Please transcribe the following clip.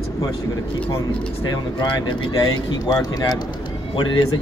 To push, you got to keep on, stay on the grind every day, keep working at what it is that